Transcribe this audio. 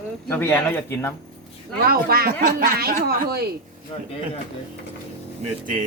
เจ้าพี่แอนเราอยากกินน้ เว้าบาปขึ้นหลายพอเฮ้ย เนื้อเจ เนื้อเจ